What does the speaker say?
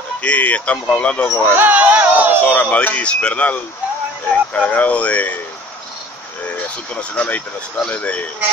Aquí estamos hablando con el profesor Amadís Bernal, encargado de Asuntos Nacionales e Internacionales de